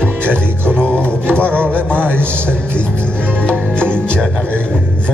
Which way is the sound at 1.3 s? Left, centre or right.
Centre.